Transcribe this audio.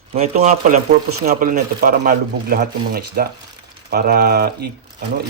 No, ito nga pala, purpose nga pala nito para malubog lahat ng mga isda. Para